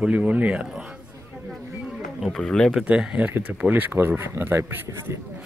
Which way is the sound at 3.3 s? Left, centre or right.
Right.